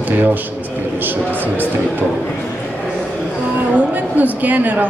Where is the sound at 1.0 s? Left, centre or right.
Right.